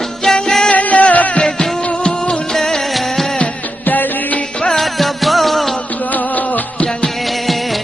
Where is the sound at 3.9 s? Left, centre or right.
Left.